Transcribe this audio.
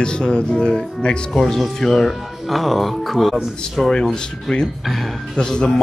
Is the next course of your Oh, cool. Story on screen. This is the